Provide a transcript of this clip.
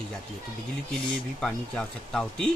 जाती है। तो बिजली के लिए भी पानी की आवश्यकता होती।